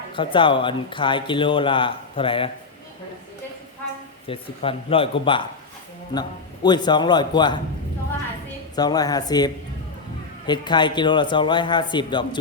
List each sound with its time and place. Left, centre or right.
0.1 s speech: centre
4.3 s a man's voice: left
8.7 s a man's voice: centre